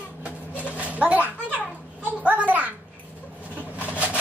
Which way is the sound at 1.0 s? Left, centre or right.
Right.